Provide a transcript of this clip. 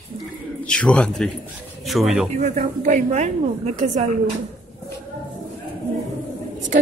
Чего, Андрей? Что увидел? Его там поймаем, наказали его.